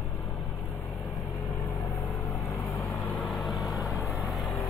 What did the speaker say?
(no speech)